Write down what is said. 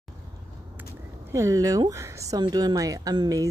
Hello. So I'm doing my amazing.